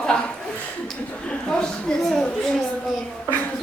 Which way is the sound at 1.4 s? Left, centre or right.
Centre.